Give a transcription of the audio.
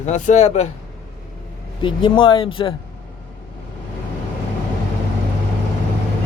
На себе. Піднімаємося.